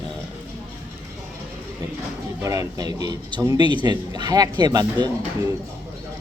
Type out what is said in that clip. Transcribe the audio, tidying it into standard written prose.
뭐랄까 여기 정백이 된 하얗게 만든 그.